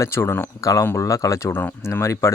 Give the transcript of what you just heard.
களைச்சி விடணும். களம் ஃபுல்லாக களைச்சி விடணும். இந்த மாதிரி.